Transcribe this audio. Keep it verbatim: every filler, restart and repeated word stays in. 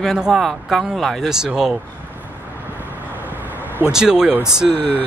边的话，刚来的时候，我记得我有一次。